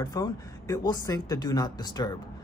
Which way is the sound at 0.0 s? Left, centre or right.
Centre.